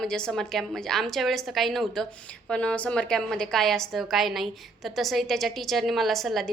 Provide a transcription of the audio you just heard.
म्हणजे समर कॅम्प म्हणजे आमच्या वेळेस तर काही नव्हतं, पण समर कॅम्पमध्ये काय असतं काय नाही, तर तसंही त्याच्या टीचरने मला सल्ला दिला.